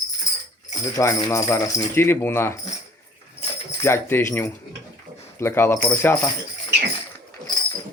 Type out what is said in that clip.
Звичайно, вона зараз не в тілі, бо вона 5 тижнів плекала поросята.